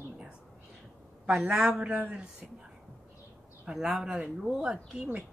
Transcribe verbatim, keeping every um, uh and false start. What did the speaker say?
Palabra del Señor. Palabra de luz, aquí me